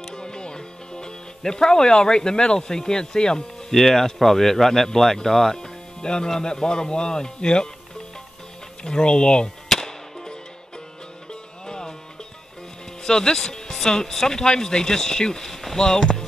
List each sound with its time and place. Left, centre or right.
0.1 s music: centre
3.7 s speech: centre
8.8 s speech: left
9.7 s music: centre
11.6 s music: centre
13.0 s speech: centre
15.8 s speech: centre